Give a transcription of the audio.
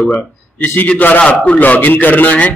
हुआ है, इसी के द्वारा आपको लॉगिन करना है।